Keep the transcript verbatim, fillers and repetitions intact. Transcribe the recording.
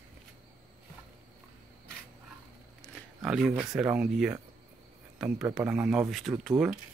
Ali será um dia, estamos preparando a nova estrutura.